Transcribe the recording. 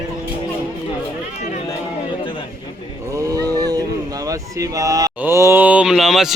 ఓం నమ శివాయ. ఓం నమ.